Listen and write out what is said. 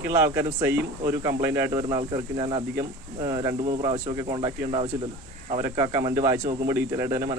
ബാക്കിയുള്ള ആൾക്കാരും സെയിം ഒരു കംപ്ലൈന്റ് ആയിട്ട് വരുന്ന ആൾക്കാർക്ക് ഞാൻ അധികം 2-3 പ്രാവശ്യമൊക്കെ കോൺടാക്ട് ചെയ്യേണ്ട ആവശ്യമില്ലല്ലോ. അവരൊക്കെ ആ കമൻറ്റ് വായിച്ച് നോക്കുമ്പോൾ ഡീറ്റെയിൽ ആയിട്ട് തന്നെ.